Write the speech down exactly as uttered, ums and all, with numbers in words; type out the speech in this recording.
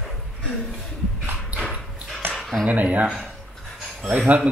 Ăn cái này á, lấy hết.